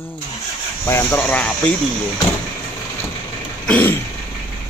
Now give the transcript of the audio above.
Panther rapi piye?